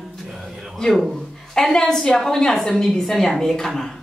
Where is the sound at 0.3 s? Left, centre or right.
Centre.